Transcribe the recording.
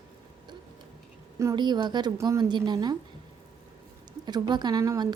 ನೋಡಿ, ಇವಾಗ ರುಬ್ಕೊಂಬಂದೀನಿ ನಾನು. ರುಬ್ಬಕ್ಕೆ ನಾನು ಒಂದು.